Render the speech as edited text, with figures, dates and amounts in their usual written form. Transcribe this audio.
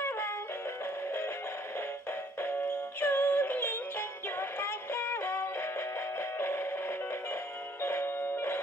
Truly ancient Yuletide carol.